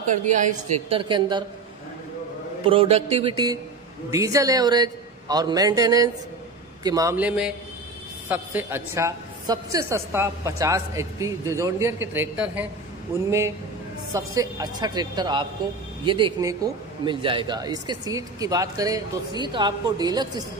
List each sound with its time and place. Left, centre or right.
0.0 s a woman's voice: right
2.6 s a woman's voice: right; by 12.6 s centre
14.1 s a man's voice: centre